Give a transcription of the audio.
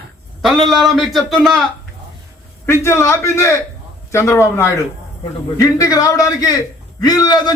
తల్లులారా, మీకు చెప్తున్నా, పింఛన్లు ఆపింది చంద్రబాబు నాయుడు. ఇంటికి రావడానికి వీలు లేదని.